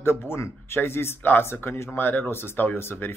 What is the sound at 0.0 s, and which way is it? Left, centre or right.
A man's voice, left.